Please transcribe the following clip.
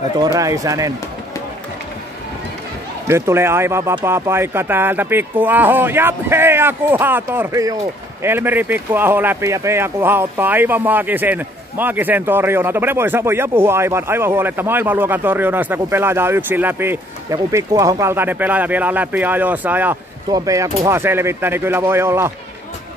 Ja tuo Räisänen. Nyt tulee aivan vapaa paikka täältä, Pikku Aho ja Pea Kuha torjuu. Elmeri Pikku Aho läpi ja Pea Kuha ottaa aivan maagisen torjunnan. Tuommoinen voi puhua aivan huoletta maailmanluokan torjunnasta, kun pelaaja on yksin läpi ja kun Pikku Ahon kaltainen pelaaja vielä on läpi ajossa ja tuon Pea Kuha selvittää, niin kyllä voi olla.